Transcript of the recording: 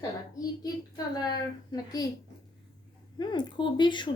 Colour, ইট ইট colour নাকি, খুবই সুন্দর।